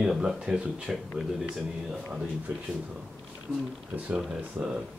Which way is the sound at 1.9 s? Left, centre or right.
Centre.